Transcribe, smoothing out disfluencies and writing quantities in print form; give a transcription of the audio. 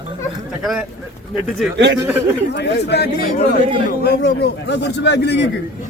ചക്കര ഞെട്ടിച്ച്. Bro, bro, കുറച്ച് ബാക്കിലേക്ക്.